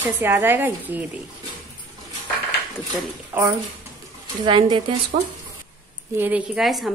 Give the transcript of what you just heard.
अच्छे से आ जाएगा। ये देखिए, तो चलिए और डिजाइन देते हैं इसको। ये देखिए गाइस, हम।